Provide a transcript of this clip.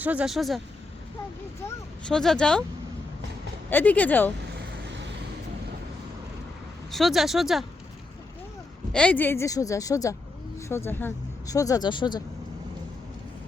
সোজা সোজা সোজা যাও, এদিকে যাও, সোজা সোজা, এই যে সোজা সোজা সোজা, হ্যাঁ সোজা যাও, সোজা।